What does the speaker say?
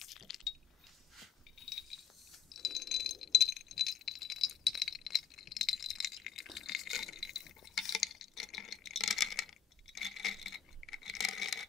(no speech)